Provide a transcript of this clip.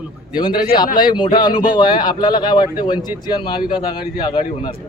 देवेंद्रजी, आपला एक मोठा अनुभव आहे, आपल्याला काय वाटतं, वंचितची आणि महाविकास आघाडीची आघाडी होणार का?